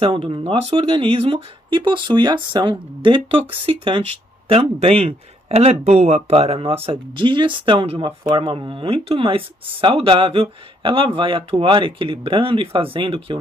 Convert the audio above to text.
Do nosso organismo e possui ação detoxicante também. Ela é boa para a nossa digestão de uma forma muito mais saudável. Ela vai atuar equilibrando e fazendo que o